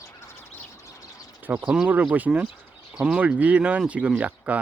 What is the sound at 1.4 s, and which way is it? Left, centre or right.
Speech, right.